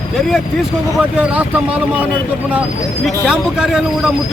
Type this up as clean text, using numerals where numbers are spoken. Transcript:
చర్య తీసుకోకపోతే రాష్ట్ర మాల మహానాడు తరఫున మీ క్యాంపు కార్యాలయం కూడా.